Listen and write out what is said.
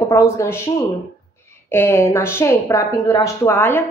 Comprar uns ganchinhos na Shein pra pendurar as toalhas.